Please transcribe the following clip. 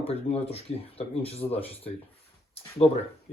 Переді мною трошки там інші задачі стоїть. Добре.